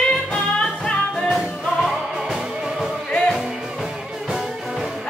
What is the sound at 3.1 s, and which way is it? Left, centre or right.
Music, centre.